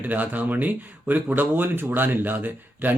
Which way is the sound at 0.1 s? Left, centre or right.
Right.